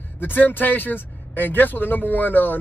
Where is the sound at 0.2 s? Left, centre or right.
Left.